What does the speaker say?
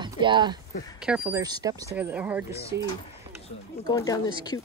Yeah. Careful, there's steps there that are hard to see. We're going down this cute